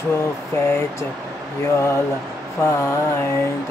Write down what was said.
True fate you'll find.